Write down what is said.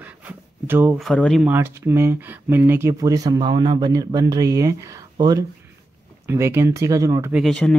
जो फरवरी मार्च में मिलने की पूरी संभावना बन रही है। और वैकेंसी का जो नोटिफिकेशन है।